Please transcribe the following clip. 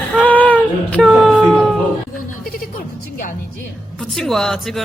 아, 웃겨. 이거는 스티커를 붙인 게 아니지? 붙인 거야, 지금.